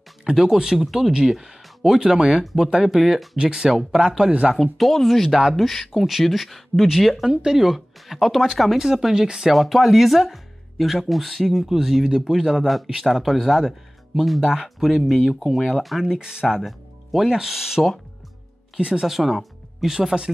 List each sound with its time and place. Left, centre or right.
0.2 s speech: centre
3.3 s speech: centre
4.7 s speech: centre
7.2 s speech: centre
7.6 s speech: centre
9.5 s speech: centre
14.4 s speech: centre
16.0 s speech: centre
16.6 s music: centre
17.3 s speech: centre
18.9 s speech: centre